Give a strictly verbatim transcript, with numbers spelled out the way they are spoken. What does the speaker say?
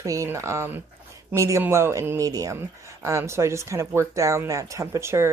Between um, medium low and medium. Um, so I just kind of work down that temperature.